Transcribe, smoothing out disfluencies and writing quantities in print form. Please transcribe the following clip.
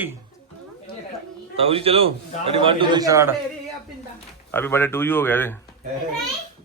تاؤ جی، چلو، ready، 1 2 3 start۔ Happy birthday to you ہو گیا جی۔